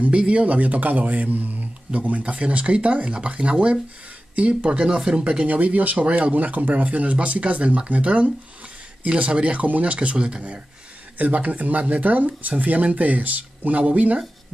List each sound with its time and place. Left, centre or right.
0.0 s speech: right
5.5 s speech: right
10.1 s speech: centre
11.1 s speech: right